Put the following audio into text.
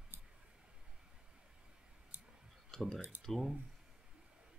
To daj tu.